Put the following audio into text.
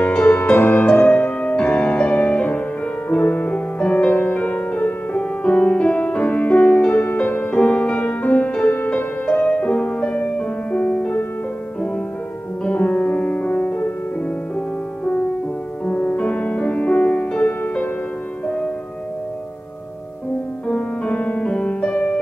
(no speech)